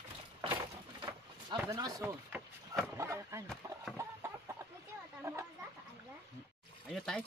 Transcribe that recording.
Apa nasu? Ayo, tai.